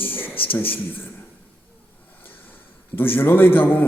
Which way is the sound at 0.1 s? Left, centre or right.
Left.